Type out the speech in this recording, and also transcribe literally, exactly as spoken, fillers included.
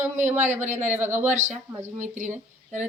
मी माझ्याबरोबर येणार आहे बघा वर्षा, माझी मैत्रीण आहे. तर.